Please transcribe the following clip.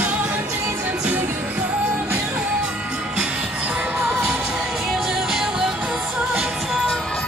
Days until you're coming home. 3 more days of you and mistletoe.